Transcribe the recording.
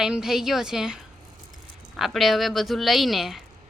Time થઈ ગયો છે. આપણે હવે બધું લઈને.